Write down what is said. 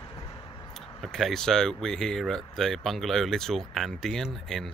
Okay, so we're here at the bungalow Little Andean in